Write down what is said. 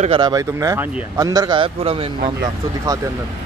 करा है भाई तुमने? हाँ जी, हाँ जी। अंदर का है पूरा मेन मामला, तो दिखाते हैं अंदर।